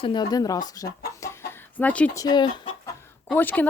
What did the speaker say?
Не один раз вже. Значить, квочки.